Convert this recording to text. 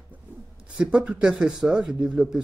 C'est pas tout à fait ça, j'ai développé.